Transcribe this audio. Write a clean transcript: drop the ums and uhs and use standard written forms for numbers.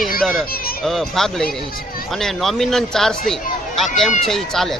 અંદર ભાગ લઈ રહી છે અને નોમિનલ ચાર્જથી આ કેમ્પ છે એ ચાલે.